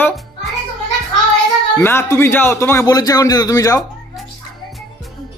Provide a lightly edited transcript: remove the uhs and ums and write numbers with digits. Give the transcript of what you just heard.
না তুমি যাও, তোমাকে বলেছি এখন যেতে, তুমি যাও।